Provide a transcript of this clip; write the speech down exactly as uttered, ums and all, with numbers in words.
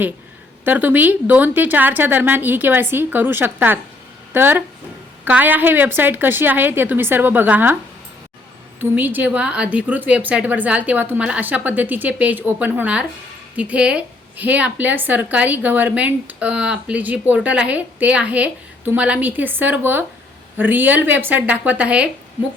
तर तुम्ही दोन ते चारच्या दरम्यान ई के वाय सी करू शकतात. तर काय आहे वेबसाईट, कशी आहे ते तुम्ही सर्व बघा. हां, तुम्ही जेव्हा अधिकृत वेबसाईटवर जाल तेव्हा तुम्हाला अशा पद्धतीचे पेज ओपन होणार. तिथे हे आपल्या सरकारी गव्हर्मेंट आपली जी पोर्टल आहे ते आहे. तुम्हाला मी इथे सर्व रिअल वेबसाईट दाखवत आहे. मुख्य.